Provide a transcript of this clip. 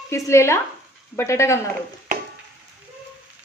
किसलेला बटाटा घालणार आहोत.